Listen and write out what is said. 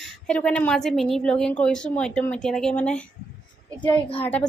সেইটো কাৰণে মই আজি মিনি ব্লগিং কৰিছোঁ। মই একদম এতিয়ালৈকে মানে এতিয়া 11টা।